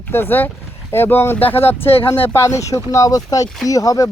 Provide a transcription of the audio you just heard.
এবং দেখা যাচ্ছে এখানে পানি শুকনো অবস্থায় কি হবে।